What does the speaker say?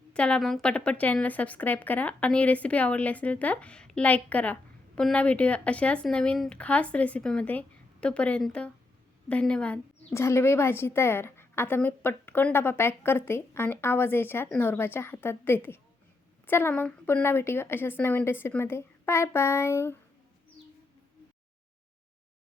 चला मग पटपट चॅनलला सबस्क्राईब करा आणि रेसिपी आवडली असेल तर लाईक करा. पुन्हा भेटूया अशाच नवीन खास रेसिपीमध्ये. तोपर्यंत धन्यवाद. झाली बाई भाजी तयार. आता मी पटकन डबा पॅक करते आणि आवाज याच्यात नवरबाच्या हातात देते. चला मग पुन्हा भेटूया अशाच नवीन रेसिपीमध्ये. Bye bye.